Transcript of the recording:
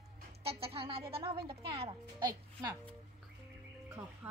កាច់តែខាងណាទៀតទៅនោះវិញទៅផ្កាតអីមក ខុស។